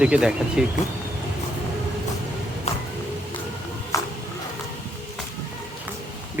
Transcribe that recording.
থেকে দেখাচ্ছি একটু।